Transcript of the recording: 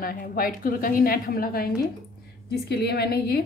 है। White colour का ही net हम लगाएंगे, जिसके लिए मैंने ये।